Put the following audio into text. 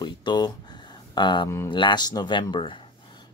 Ito last November.